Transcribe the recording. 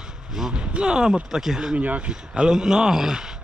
No. No, bo to takie... Aluminiaki. Ale no.